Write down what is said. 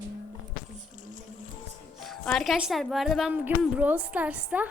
Arkadaşlar, bu arada ben bugün Brawl Stars'ta.